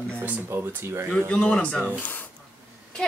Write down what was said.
For some boba tea right now. You'll know when I'm done.